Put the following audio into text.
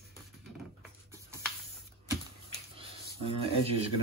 And the edges are going